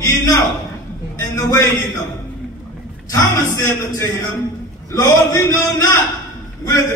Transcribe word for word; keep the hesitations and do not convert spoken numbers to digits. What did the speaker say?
Ye know, and the way ye know. Thomas said unto him, Lord, we know not whither.